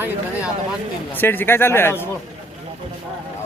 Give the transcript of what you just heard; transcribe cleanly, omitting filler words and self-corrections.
सेठजी, काय चालू आहे आज?